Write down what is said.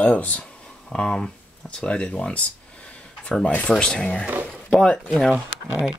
Those. That's what I did once for my first hangar. But, you know, I